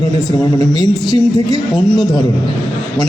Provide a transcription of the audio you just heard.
ধরনের সিনেমা, মানে main stream থেকে অন্য ধরন, মানে।